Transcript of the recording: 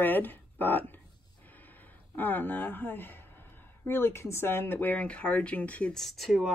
Red, but I don't know, I'm really concerned that we're encouraging kids to